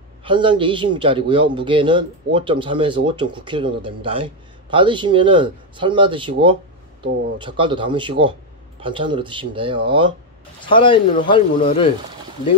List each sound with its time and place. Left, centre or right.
0.2 s a man's voice: centre
10.7 s speech: centre